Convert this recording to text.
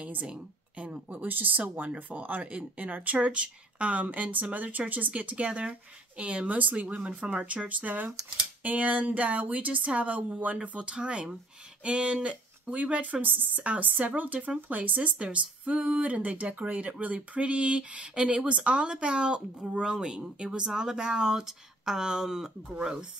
Amazing. And it was just so wonderful. In our church, and some other churches get together, and mostly women from our church though. And we just have a wonderful time. And we read from several different places. There's food, and they decorate it really pretty. And it was all about growing. It was all about growth.